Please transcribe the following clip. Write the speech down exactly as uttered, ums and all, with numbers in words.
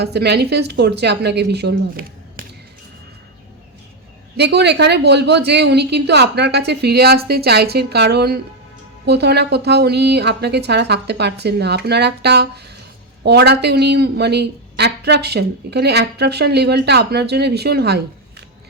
Manifest করছে আপনাকে ভীষণভাবে। দেখুন, এখানে বলবো যে উনি কিন্তু আপনার কাছে ফিরে আসতে চাইছেন, কারণ কোথাও না কোথাও উনি আপনাকে ছাড়া থাকতে পারছেন না। আপনার একটা অরাতে উনি মানে অ্যাট্রাকশন, এখানে অ্যাট্রাকশন লেভেলটা আপনার জন্য ভীষণ হাই।